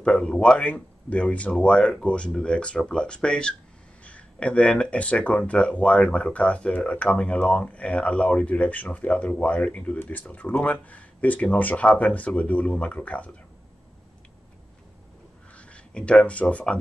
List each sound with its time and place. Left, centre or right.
0.0 s speech: centre
15.5 s speech: left